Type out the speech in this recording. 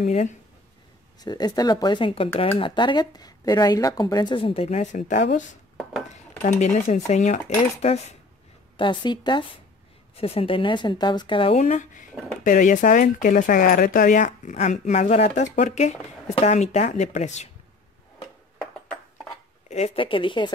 Miren, esta la puedes encontrar en la Target, pero ahí la compré en 69 centavos. También les enseño estas tacitas, 69 centavos cada una. Pero ya saben que las agarré todavía más baratas porque está a mitad de precio. Este que dije es